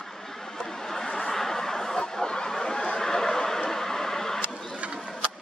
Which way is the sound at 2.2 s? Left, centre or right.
Left.